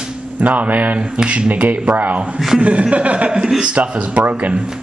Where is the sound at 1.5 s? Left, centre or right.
Right.